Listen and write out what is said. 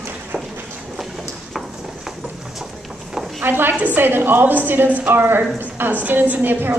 I'd like to say that all the students are students in the apparel